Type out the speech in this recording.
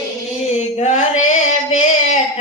ઘરે બેઠ.